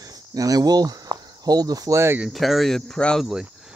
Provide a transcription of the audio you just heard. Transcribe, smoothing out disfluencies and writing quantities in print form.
And I will hold the flag and carry it proudly.